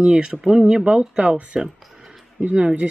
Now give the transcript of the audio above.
Чтобы он не болтался. Не знаю, здесь.